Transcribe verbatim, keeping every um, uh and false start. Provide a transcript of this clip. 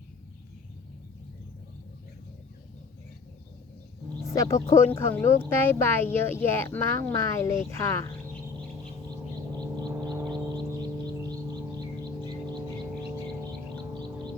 สรรพคุณของลูกใต้ใบเยอะแยะมากมายเลยค่ะ